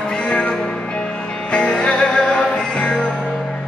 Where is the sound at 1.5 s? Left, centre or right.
Centre.